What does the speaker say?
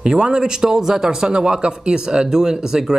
Yovanovitch told that Arsen Avakov is doing the great